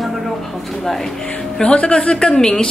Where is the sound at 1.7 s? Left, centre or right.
Left.